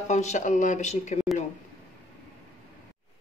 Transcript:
ان شاء الله باش نكملوا.